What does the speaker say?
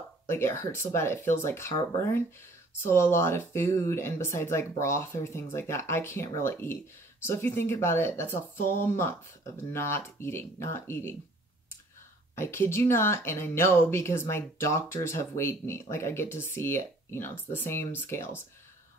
Like it hurts so bad it feels like heartburn. So a lot of food, and besides like broth or things like that, I can't really eat. So if you think about it, that's a full month of not eating, not eating. I kid you not, and I know because my doctors have weighed me. Like I get to see it, you know, it's the same scales.